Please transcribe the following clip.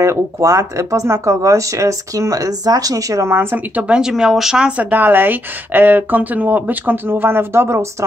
Układ, pozna kogoś, z kim zacznie się romansem i to będzie miało szansę dalej być kontynuowane w dobrą stronę.